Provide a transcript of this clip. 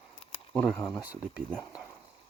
Орегано сюди піде.